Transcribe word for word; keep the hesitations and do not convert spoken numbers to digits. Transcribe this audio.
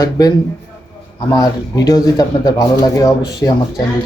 থাকবেন। আমার ভিডিও যদি আপনাদের ভালো লাগে, অবশ্যই আমার চ্যানেল।